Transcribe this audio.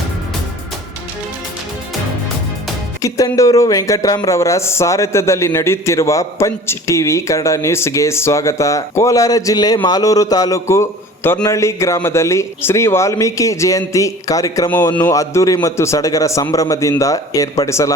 ಕಿತ್ತಂಡೂರು ವೆಂಕಟರಾಮ್ರವರ ಸಾರಥ್ಯದಲ್ಲಿ ನಡೆಯುತ್ತಿರುವ punch TV Kannada ನ್ಯೂಸ್ಗೆ ಸ್ವಾಗತ. ಕೋಲಾರ ಜಿಲ್ಲೆ ಮಾಲೂರು ತಾಲೂಕು ತೊರ್ನಹಳ್ಳಿ ಗ್ರಾಮದಲ್ಲಿ ಶ್ರೀ ವಾಲ್ಮೀಕಿ ಜಯಂತಿ ಕಾರ್ಯಕ್ರಮವನ್ನು ಅದ್ದೂರಿ ಮತ್ತು ಸಡಗರ ಸಂಭ್ರಮದಿಂದ ಏರ್ಪಡಿಸಲಾಗಿದೆ.